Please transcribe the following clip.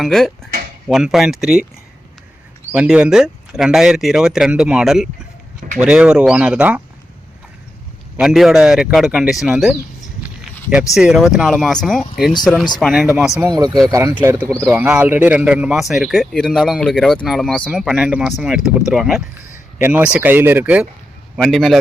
1.3 வண்டி வந்து 2022 மாடல், ஒரே ஒரு ஓனர் தான். வண்டியோட ரெக்கார்டு கண்டிஷன் வந்து எஃப்சி 24 மாதமும் இன்சூரன்ஸ் 12 மாதமும் உங்களுக்கு கரண்ட்டில் எடுத்து கொடுத்துருவாங்க. ஆல்ரெடி ரெண்டு ரெண்டு மாதம் இருக்குது, இருந்தாலும் உங்களுக்கு 24 மாதமும் 12 மாதமும் எடுத்து கொடுத்துருவாங்க. என்ஓசி கையில் இருக்குது. வண்டி மேலே.